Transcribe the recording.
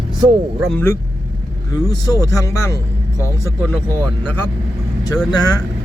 โซ่รำลึก หรือโซ่ทางบ้างของสกลนครนะครับ เชิญนะฮะ